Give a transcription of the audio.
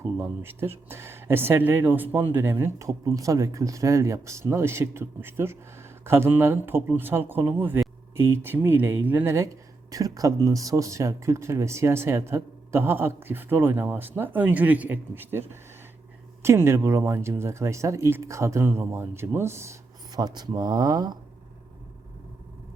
Kullanmıştır. Eserleriyle Osmanlı döneminin toplumsal ve kültürel yapısına ışık tutmuştur. Kadınların toplumsal konumu ve eğitimi ile ilgilenerek Türk kadının sosyal, kültürel ve siyasi hayatta daha aktif rol oynamasına öncülük etmiştir. Kimdir bu romancımız arkadaşlar? İlk kadın romancımız Fatma.